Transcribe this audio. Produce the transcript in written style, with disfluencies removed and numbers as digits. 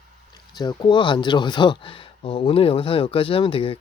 제가 코가 간지러워서 오늘 영상 여기까지 하면.